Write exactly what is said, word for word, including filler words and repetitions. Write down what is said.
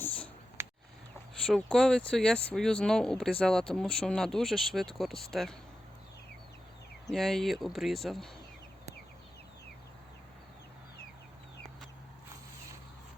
Шовковицю я свою знов обрізала, тому що вона дуже швидко росте. Я її обрізала.